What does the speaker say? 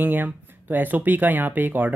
हम तो SOP का यहाँ पे एक ऑर्डर।